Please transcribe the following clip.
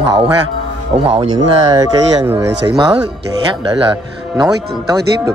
Hộ ha, ủng hộ những cái người nghệ sĩ mới trẻ để là nói tiếp được.